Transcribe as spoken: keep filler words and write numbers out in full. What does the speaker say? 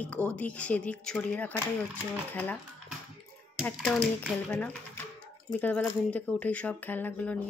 ওদিক সেদিক ছড়িয়ে রাখাটাই হচ্ছে ওর খেলা, একটাও নিয়ে খেলবে না। বিকালবেলা ঘুম থেকে উঠেই সব খেলনাগুলো নিয়ে।